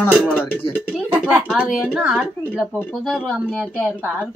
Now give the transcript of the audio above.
அருவாளா இருக்கு. அது என்ன அறுக்கு இல்லை, இப்போ புதர் அம்மனியாத்தே இருக்கு. அறுக்கு.